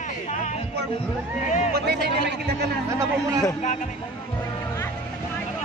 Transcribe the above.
Natabo mo na.